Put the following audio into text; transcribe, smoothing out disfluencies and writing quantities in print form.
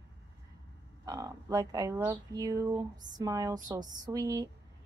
Like I love you, smile so sweet.